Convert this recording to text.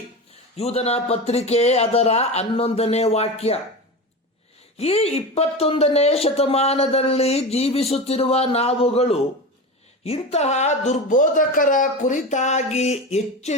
ಯೂದನ ಪತ್ರಿಕೆ ಅದರ 11ನೇ ವಾಕ್ಯ. ಈ 21ನೇ ಶತಮಾನದಲ್ಲಿ ಜೀವಿಸುತ್ತಿರುವ ನಾವುಗಳು ಇಂತಹ ದುರ್ಬೋಧಕರ ಕುರಿತಾಗಿ.